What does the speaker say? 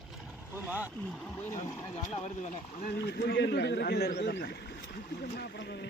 போதுமா? நல்லா வருது வேலை. அப்புறம்.